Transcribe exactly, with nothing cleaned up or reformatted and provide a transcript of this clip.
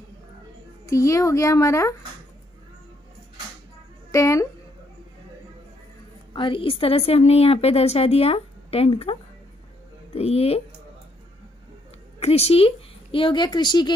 तो ये हो गया हमारा टेन, और इस तरह से हमने यहाँ पे दर्शा दिया टेन का। तो ये कृषि, ये हो गया कृषि के।